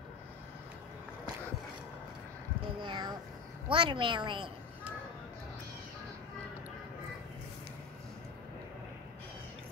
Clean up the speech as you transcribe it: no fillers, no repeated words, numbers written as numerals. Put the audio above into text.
And now, watermelon.